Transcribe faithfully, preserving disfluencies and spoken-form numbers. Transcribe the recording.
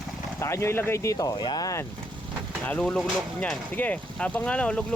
Saka nyo ilagay dito. Yan. Naluluglog niyan. Sige, habang ano, luglog.